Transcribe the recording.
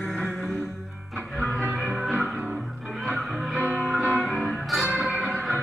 (no speech)